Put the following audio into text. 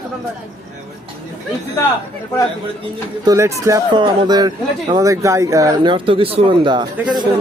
তো let's clap for আমাদের গাই নর্তকী সুনন্দা।